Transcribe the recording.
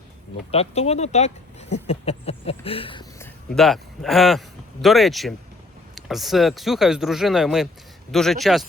Ну так то воно так. Да. До речі, з Ксюхою, з дружиною ми дуже часто.